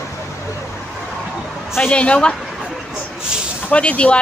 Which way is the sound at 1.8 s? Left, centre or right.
Centre.